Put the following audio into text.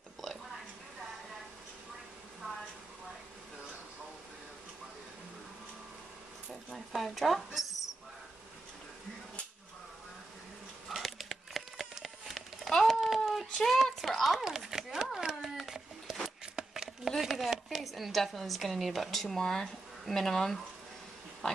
The blue. There's my 5 drops. Oh, Jax, we're almost done. Look at that face. And definitely is going to need about 2 more minimum.